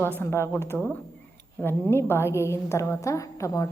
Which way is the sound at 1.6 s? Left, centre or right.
Left.